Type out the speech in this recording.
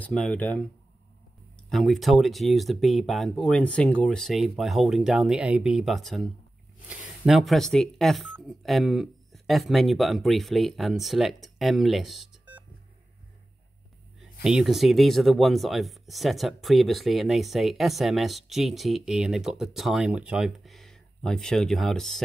Modem, and we've told it to use the B band, but we're in single receive by holding down the AB button. Now press the F menu button briefly and select MList. Now you can see these are the ones that I've set up previously, and they say SMS GTE, and they've got the time, which I've showed you how to